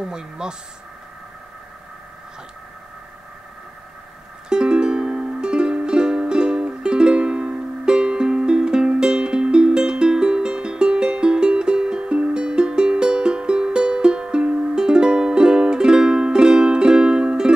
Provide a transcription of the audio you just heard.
思います。はい。